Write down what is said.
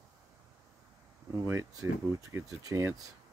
We'll wait, see if Boots gets a chance.